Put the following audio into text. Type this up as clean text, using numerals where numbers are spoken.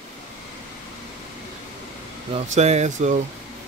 You know what I'm saying? So